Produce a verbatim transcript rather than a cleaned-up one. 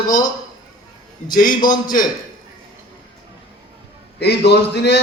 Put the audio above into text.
যেই মঞ্চে এই দশ দিনে।